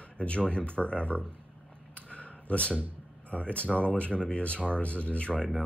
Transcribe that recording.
Enjoy him forever. Listen, it's not always going to be as hard as it is right now.